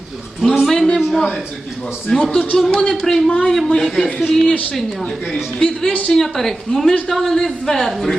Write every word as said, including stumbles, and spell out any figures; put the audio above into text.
Ну ми не можемо. Сперечається хіба з цим? Ну то чому не приймаємо Яке якесь рішення? Яке рішення? Підвищення тарифу. Ну ми ж дали лист звернення.